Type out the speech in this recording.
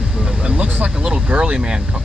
It looks like a little girly man car.